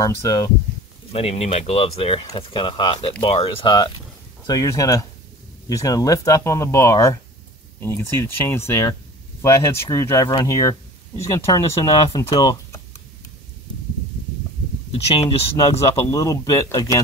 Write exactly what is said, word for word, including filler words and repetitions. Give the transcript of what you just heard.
So I might even need my gloves there. That's kinda hot. That bar is hot. So you're just gonna you're just gonna lift up on the bar, and you can see the chains there. Flathead screwdriver on here. You're just gonna turn this enough until the chain just snugs up a little bit against.